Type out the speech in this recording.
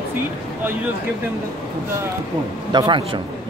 Feed, or you just give them the The function.